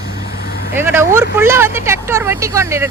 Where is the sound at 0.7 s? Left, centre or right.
Centre.